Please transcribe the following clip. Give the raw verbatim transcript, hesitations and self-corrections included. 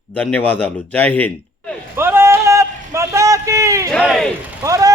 ధన్యవాదాలు. జై హింద్. भारत माता की जय। भारत।